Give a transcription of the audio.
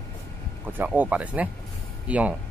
こちらオーパですね。イオン。